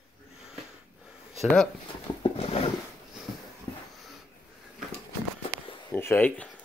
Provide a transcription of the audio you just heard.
Sit up. And shake.